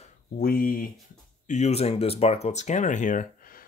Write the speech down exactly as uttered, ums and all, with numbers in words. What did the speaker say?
We using this barcode scanner here.